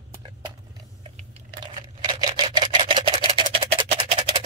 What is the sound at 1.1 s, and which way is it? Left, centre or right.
Camera, right.